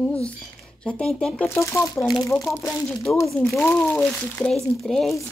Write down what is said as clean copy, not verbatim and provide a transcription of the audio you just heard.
Já tem tempo que eu tô comprando. Eu vou comprando de duas em duas, de três em três.